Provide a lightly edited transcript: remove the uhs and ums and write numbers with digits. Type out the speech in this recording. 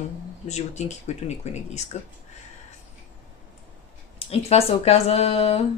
Животинки, които никой не ги иска. И това се оказа.